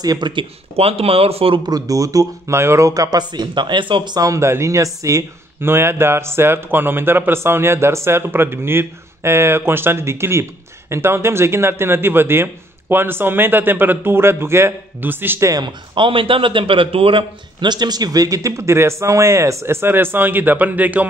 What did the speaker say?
Porque quanto maior for o produto, maior é o KC. Então, essa opção da linha C não ia dar certo. Quando aumentar a pressão, não ia dar certo para diminuir a constante de equilíbrio. Então, temos aqui na alternativa D, quando se aumenta a temperatura do quê? Do sistema. Aumentando a temperatura, nós temos que ver que tipo de reação é essa. Essa reação aqui dá para entender que é uma